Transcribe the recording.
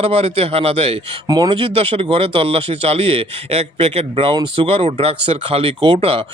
বাড়িতে হানা দেয়। মনোজিৎ দাসের ঘরে তল্লাশি চালিয়ে এক packet brown sugar ও ড্রাগসের খালি কৌটা।